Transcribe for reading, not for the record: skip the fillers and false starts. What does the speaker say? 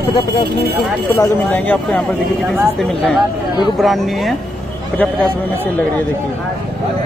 50-50 में प्लाजो मिल जाएंगे आपको यहाँ पर। देखिए कितने सस्ते मिल रहे हैं, बिल्कुल ब्रांड नहीं है, 50-50 रुपये में सेल लग रही है। देखिए।